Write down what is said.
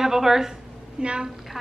Have a horse? No.